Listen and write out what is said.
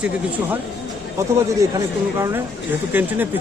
থেকে কিছু হয়, অথবা যদি এখানে কোনো কারণে, যেহেতু ক্যান্টিনে।